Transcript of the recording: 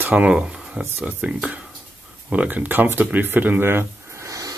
tunnel. That's, I think, what I can comfortably fit in there.